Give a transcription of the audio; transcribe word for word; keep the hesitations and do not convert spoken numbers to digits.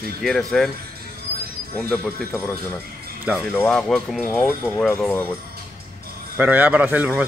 Si quieres ser un deportista profesional. Claro. Si lo vas a jugar como un hobby, pues juega todos los deportes. Pero ya para ser profesional.